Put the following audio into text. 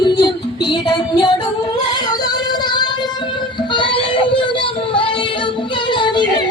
പിടഞ്ഞൊടുങ്ങരുതൊരു നാളും അലിഞ്ഞു നമ്മളെടുക്കണമില്ല.